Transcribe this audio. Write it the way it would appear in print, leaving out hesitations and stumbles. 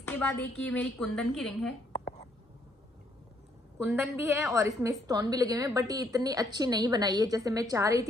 इसके बाद एक ये मेरी कुंदन की रिंग है, कुंदन भी है और इसमें स्टोन भी लगे हुए हैं, बट ये इतनी अच्छी नहीं बनाई है जैसे मैं चाह रही थी।